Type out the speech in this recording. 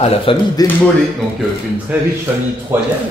À la famille des Molé, donc une très riche famille troyenne.